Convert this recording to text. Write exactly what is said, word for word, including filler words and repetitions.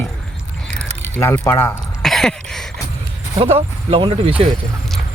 লালপাড়া। তো লবণটা একটু বেশি হয়েছে।